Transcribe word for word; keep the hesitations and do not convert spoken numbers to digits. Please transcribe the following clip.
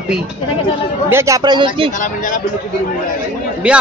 भैया क्या प्राइस है इसकी? भैया।